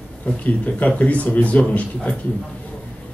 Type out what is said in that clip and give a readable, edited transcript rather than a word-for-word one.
Какие-то, как рисовые зернышки такие.